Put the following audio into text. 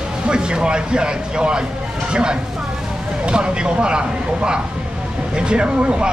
买钱来，钱来，钱来，钱来，500两500啦，500，连钱来买500。